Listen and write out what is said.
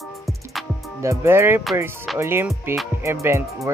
The very first Olympic event were